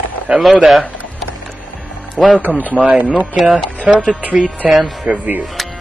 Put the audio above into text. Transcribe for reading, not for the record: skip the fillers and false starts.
Hello there. Welcome to my Nokia 3310 review.